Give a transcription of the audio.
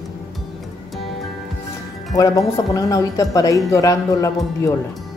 Ahora vamos a poner una ollita para ir dorando la bondiola.